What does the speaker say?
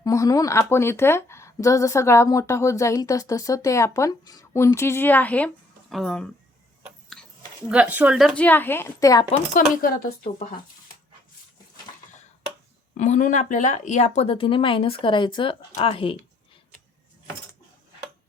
म्हणून आपण इथे जसजसा गळा मोठा होत जाईल तसतसं ते आपण उंची जी आहे, शोल्डर जे आहे ते आपण कमी करत असतो पहा. म्हणून आपल्याला या पद्धतीने मायनस करायचं आहे.